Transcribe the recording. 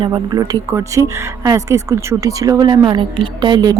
ঠিক করছি। আর আজকে স্কুল ছুটি ছিল বলে আমি অনেকটাই লেট।